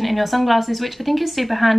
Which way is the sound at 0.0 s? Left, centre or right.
Centre.